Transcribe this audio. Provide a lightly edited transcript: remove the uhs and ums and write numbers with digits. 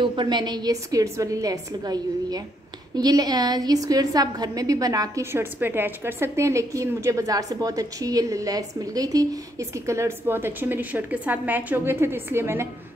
ऊपर मैंने ये स्क्वेयर्स वाली लेस लगाई हुई है। ये स्क्वेयर्स आप घर में भी बना के शर्ट्स पे अटैच कर सकते हैं, लेकिन मुझे बाज़ार से बहुत अच्छी ये लेस मिल गई थी। इसकी कलर्स बहुत अच्छे मेरी शर्ट के साथ मैच हो गए थे, तो इसलिए मैंने।